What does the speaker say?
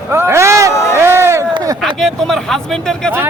আগে তোমার হাজবেন্ডের কাছে।